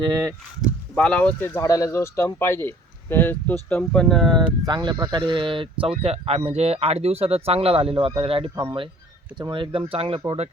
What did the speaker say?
जे बालावस्थेत झाडाला जो स्टंप पाहिजे ते तो स्टंप पण चांगल्या प्रकारे चौथ्या म्हणजे 8 दिवसातच चांगला झालेला होता रॅडी फार्ममुळे. त्याच्यामुळे एकदम चांगलं प्रोडक्ट.